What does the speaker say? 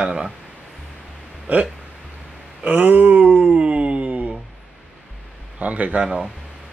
了吗？哎，哦，好像可以看哦。